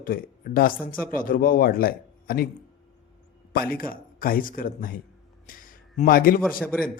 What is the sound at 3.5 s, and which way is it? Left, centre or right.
A man's voice, left.